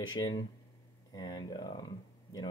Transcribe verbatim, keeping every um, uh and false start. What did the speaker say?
And um, you know.